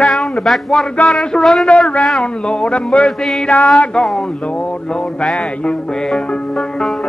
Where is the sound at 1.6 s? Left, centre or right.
Centre.